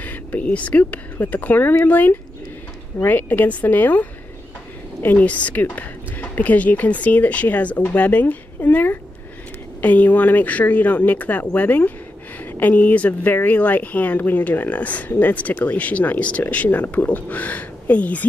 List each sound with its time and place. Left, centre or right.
0.0 s a woman's voice: left